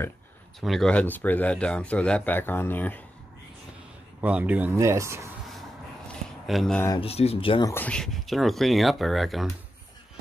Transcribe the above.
So I'm going to go ahead and spray that down, throw that back on there while I'm doing this, and just do some general cleaning up, I reckon.